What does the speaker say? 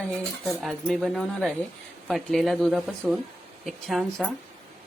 आहे. तर आज मी बनवणार आहे फाटलेल्या दुधापासून एक छानसा.